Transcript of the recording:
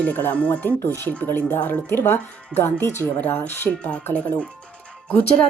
ಜಿಲ್ಲೆಗಳ 38 ಶಿಲ್ಪಿಗಳಿಂದ ಅರಳುತ್ತಿರುವ ಗಾಂಧೀಜಿಯವರ ಶಿಲ್ಪಕಲೆಗಳು. ಗುಜರಾತ್.